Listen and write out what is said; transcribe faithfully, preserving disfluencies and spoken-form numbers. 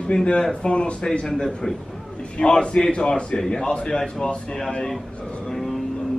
Between the phono stage and the pre. If you R C A to R C A, yeah? R C A to R C A, um,